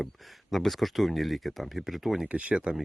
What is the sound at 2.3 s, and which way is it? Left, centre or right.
Speech, centre.